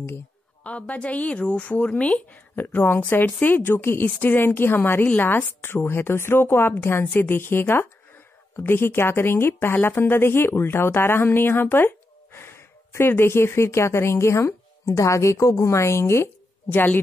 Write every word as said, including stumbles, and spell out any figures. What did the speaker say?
अब आ जाइए रो फोर में रॉन्ग साइड से, जो कि इस डिजाइन की हमारी लास्ट रो है। तो इस रो को आप ध्यान से देखिएगा। अब देखिए क्या करेंगे, पहला फंदा देखिए उल्टा उतारा हमने यहाँ पर, फिर देखिए फिर क्या करेंगे, हम धागे को घुमाएंगे जाली।